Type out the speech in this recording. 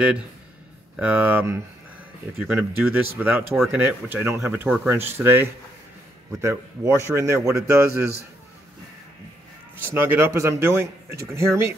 If you're going to do this without torquing it, which I don't have a torque wrench today, with that washer in there, what it does is snug it up as I'm doing, as you can hear me.